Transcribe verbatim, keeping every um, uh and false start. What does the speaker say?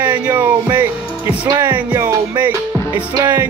Yo, make it slang, yo, make it slang.